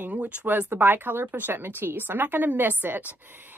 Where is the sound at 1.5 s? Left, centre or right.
Right.